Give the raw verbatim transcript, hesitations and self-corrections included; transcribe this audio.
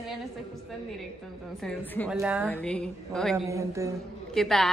Estoy justo en directo, entonces. Hola. Oli. Hola, mi gente. ¿Qué tal?